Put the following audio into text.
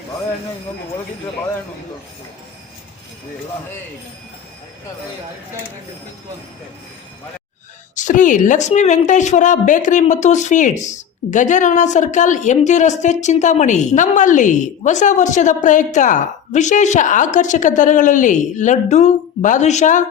ಬಾಳೆಹಣ್ಣು ಇನ್ನೊಂದು ಒಳಗಿದ್ರೆ ಬಾಳೆಹಣ್ಣು ಒಂದು ಎಲ್ಲ. ಶ್ರೀ ಲಕ್ಷ್ಮೀ ವೆಂಕಟೇಶ್ವರ ಬೇಕರಿ ಮತ್ತು sweets, Gajanana circle, MG ರಸ್ತೆ, ಚಿಂತಾಮಣಿ. ನಮ್ಮಲ್ಲಿ ಹೊಸ ವರ್ಷದ ಪ್ರಯುಕ್ತ ವಿಶೇಷ ಆಕರ್ಷಕ ದರಗಳಲ್ಲಿ ಲಡ್ಡು, ಬಾದುಷಾ.